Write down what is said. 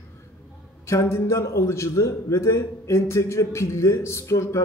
Kendinden alıcılı ve de entegre pilli store.